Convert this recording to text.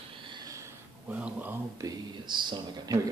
Well, I'll be a son of a gun. Here we go.